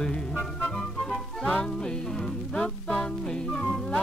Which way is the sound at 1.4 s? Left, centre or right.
Centre.